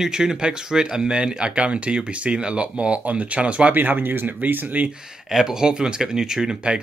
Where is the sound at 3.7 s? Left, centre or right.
Right.